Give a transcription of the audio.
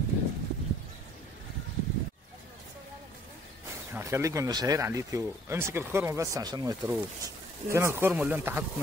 هخليك من المشاهير على اليوتيوب. امسك الخرم بس عشان ما يطروش. فين الخرم اللي انت حاطط؟